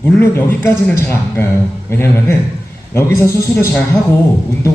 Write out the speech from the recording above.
물론 여기까지는 잘 안 가요. 왜냐면은 여기서 수술을 잘 하고 운동.